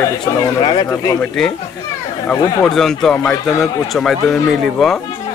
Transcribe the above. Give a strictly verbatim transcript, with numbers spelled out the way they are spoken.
Bichondramon Regional Committee agu porjonto madhyamik uccho madhyamik milibo.